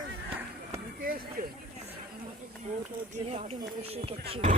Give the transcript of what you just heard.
একজন বসে গেছে।